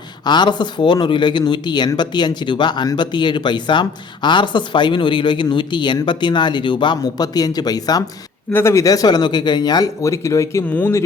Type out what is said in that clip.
RSS 4-ന് ഒരു കിലോയ്ക്ക് 185 രൂപ 57 പൈസ. RSS 5-ന് ഒരു കിലോയ്ക്ക് 184 രൂപ 35 പൈസ. ഇന്നത്തെ വിദേശ വില നോക്കിക്കഴിഞ്ഞാൽ ഒരു കിലോയ്ക്ക് 3.